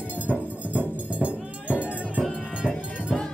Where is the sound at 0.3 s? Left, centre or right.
Right.